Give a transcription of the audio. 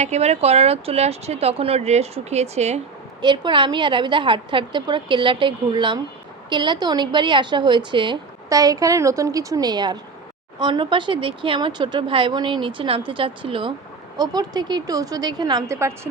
একেবারে কড়া রোদ চলে আসছে, তখন ওর ড্রেস শুকিয়েছে। এরপর আমি আর আবিদা হাঁটতে হাঁটতে পুরো কেল্লাটাই ঘুরলাম। কেল্লাতে অনেকবারই আসা হয়েছে, তাই এখানে নতুন কিছু নেই আর। অন্য পাশে দেখি আমার ছোট ভাই বোনের নিচে নামতে চাচ্ছিল, ওপর থেকে একটু উঁচু দেখে নামতে পারছিল।